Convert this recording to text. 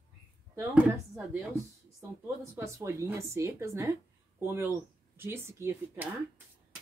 Então, graças a Deus, estão todas com as folhinhas secas, né? Como eu disse que ia ficar.